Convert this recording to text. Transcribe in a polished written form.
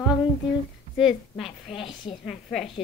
All them dudes says, my precious, my precious.